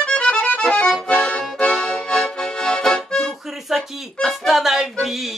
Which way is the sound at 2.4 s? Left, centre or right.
Centre.